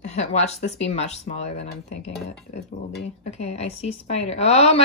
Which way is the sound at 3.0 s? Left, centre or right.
Left.